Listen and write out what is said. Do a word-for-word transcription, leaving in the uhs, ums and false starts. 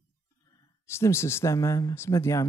Z tym systemem, z mediami.